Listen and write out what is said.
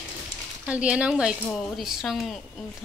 हालदैया नांबायथ' ओरै स्रां।